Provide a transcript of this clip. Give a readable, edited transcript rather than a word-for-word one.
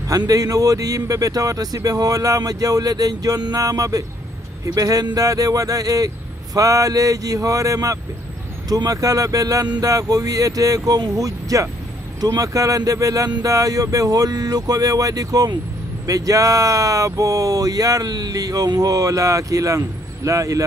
Hannde hino woodi yimɓe ɓe tawata si ɓe hoolaama jawle ɗen jonnaama ɓe, hiɓe henndaa ɗe waɗa e faaleeji hoore maɓɓe. Tuma kala ɓe lanndaa ko wi'etee kon hujja, tuma kala nde ɓe lanndaa yo ɓe hollu ko ɓe waɗi kon, ɓe jaaboo yarli on hoolaaki lan. La ilaha.